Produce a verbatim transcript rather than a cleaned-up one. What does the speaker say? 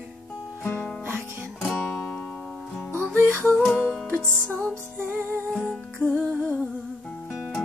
I can only hope it's something good.